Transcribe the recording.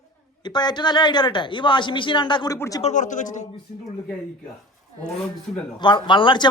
ഇപ്പൊ ഏറ്റവും നല്ല ഐഡിയ അറിയട്ടെ, ഈ വാഷിംഗ് മെഷീൻ രണ്ടാക്കും കൂടി പിടിച്ചിപ്പോൾ പുറത്ത് വെച്ചിട്ട് വള്ളടിച്ച.